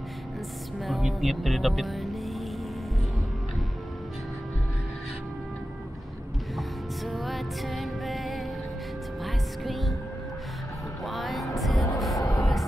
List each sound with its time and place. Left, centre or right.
0.8 s speech: centre
7.1 s music: centre
11.1 s music: centre
12.2 s music: left